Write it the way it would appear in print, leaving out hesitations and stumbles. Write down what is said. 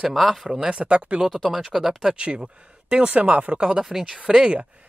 Semáforo, né? Você está com o piloto automático adaptativo. Tem um semáforo, o carro da frente freia.